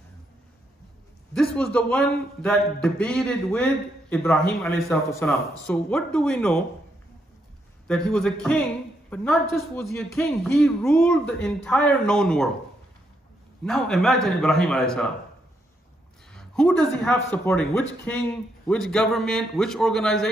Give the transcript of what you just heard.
This was the one that debated with Ibrahim alayhi salatu wasalam. So what do we know? That he was a king, but not just was he a king, he ruled the entire known world. Now imagine Ibrahim alayhi salam. Who does he have supporting? Which king, which government, which organization?